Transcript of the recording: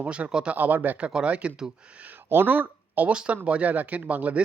সমস্যার কথা আবার ব্যাখ্যা করা হয়, কিন্তু অনড় অবস্থান বজায় রাখেন বাংলাদেশ।